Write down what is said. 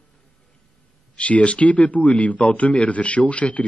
Sé skipið búið lífbátum eru þeir sjósettir.